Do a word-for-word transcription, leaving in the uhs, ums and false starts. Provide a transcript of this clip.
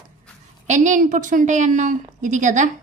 ఎన్ని ఇన్పుట్స్ ఉంటాయి అన్నాం? ఇది కదా.